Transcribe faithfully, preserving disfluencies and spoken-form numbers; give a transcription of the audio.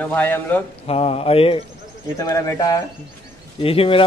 भाई हम लोग। हाँ, और ये ये तो मेरा बेटा है, ये भी मेरा।